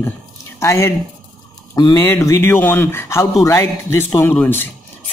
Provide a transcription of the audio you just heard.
I had made video on how to write this congruency.